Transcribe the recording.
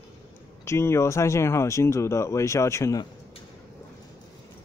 经由山线号新竹的微笑圈了。